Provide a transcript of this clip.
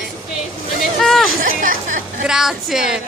Grazie.